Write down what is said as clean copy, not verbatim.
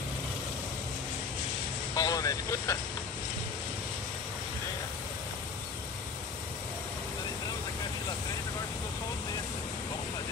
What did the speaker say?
Paulo, me escuta? Finalizamos aqui a fila 3, agora ficou só o texto. Vamos fazer.